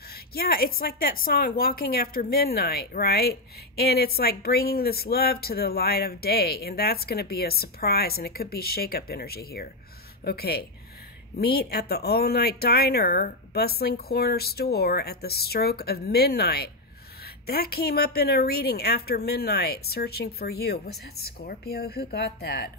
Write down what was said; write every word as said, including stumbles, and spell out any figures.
Yeah, it's like that song, Walking After Midnight, right? And it's like bringing this love to the light of day, and that's gonna be a surprise, and it could be shake-up energy here. Okay. Meet at the all-night diner, bustling corner store at the stroke of midnight. That came up in a reading after midnight, searching for you. Was that Scorpio? Who got that?